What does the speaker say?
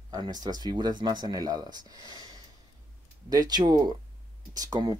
A nuestras figuras más anheladas. De hecho, como